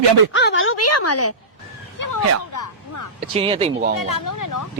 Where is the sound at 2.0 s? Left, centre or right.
Left.